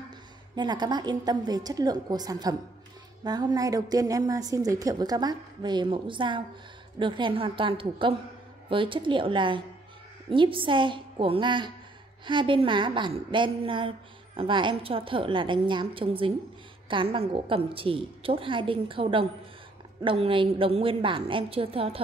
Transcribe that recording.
Nên là các bác yên tâm về chất lượng của sản phẩm. Và hôm nay đầu tiên em xin giới thiệu với các bác về mẫu dao được rèn hoàn toàn thủ công với chất liệu là nhíp xe của Nga, hai bên má bản đen và em cho thợ là đánh nhám chống dính, cán bằng gỗ cẩm chỉ, chốt hai đinh khâu đồng. Đồng này đồng nguyên bản, em chưa cho thợ.